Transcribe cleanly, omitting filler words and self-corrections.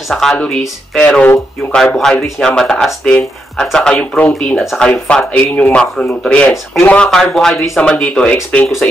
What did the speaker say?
Sa calories, pero yung carbohydrates niya mataas din, at saka yung protein, at saka yung fat, ayun yung macronutrients. Yung mga carbohydrates naman dito, i-explain ko sa